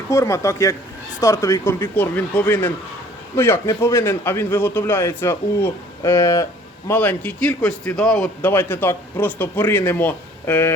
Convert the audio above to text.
Корма, так як стартовий комбікорм, він повинен, ну як не повинен, а він виготовляється у маленькій кількості. Да, от давайте так просто поринемо.